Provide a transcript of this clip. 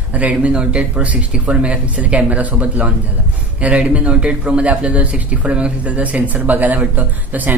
Redmi Note 8 Pro 64 megapixel कॅमेरासोबत launch झाला. या Redmi note 8 प्रोमध्ये आपल्याला 64 मेगापिक्सेलचा सेन्सर बघायला भेटतो. तो.